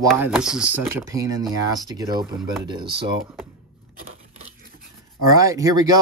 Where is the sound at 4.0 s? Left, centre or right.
Right.